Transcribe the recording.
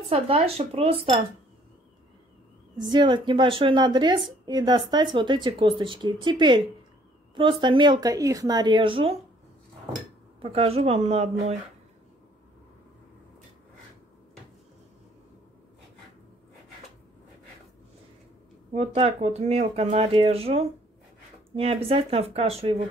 Дальше просто сделать небольшой надрез и достать вот эти косточки. Теперь просто мелко их нарежу. Покажу вам на одной. Вот так вот мелко нарежу. Не обязательно в кашу его.